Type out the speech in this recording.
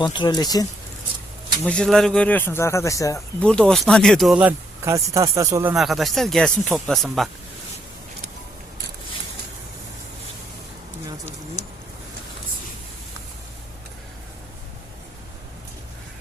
Kontrol için. Mıcırları görüyorsunuz arkadaşlar. Burada Osmaniye'de olan kalsit hastası olan arkadaşlar gelsin toplasın bak. Ne?